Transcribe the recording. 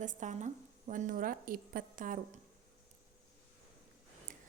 ಸ್ಥಾನ 126.